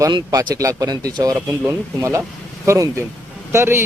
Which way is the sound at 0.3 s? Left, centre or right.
Right.